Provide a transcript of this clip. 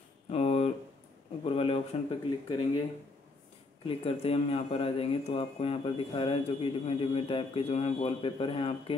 और ऊपर वाले ऑप्शन पर क्लिक करेंगे। क्लिक करते ही हम यहाँ पर आ जाएंगे। तो आपको यहाँ पर दिखा रहा है जो कि different different type के जो हैं वॉलपेपर हैं आपके।